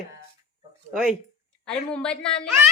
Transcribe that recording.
ओय. अरे, मुंबईत ना आणले.